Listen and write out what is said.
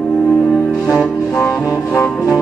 (no speech)